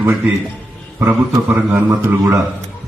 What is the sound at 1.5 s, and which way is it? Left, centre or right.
Speech, right.